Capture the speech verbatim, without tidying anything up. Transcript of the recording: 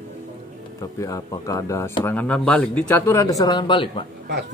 Tapi apakah ada serangan balik? Di catur ada serangan balik, Pak? Pasti.